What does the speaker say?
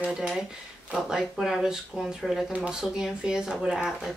A day. But like when I was going through like a muscle gain phase, I would have ate like